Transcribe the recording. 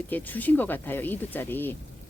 이렇게 주신 것 같아요. 2두짜리.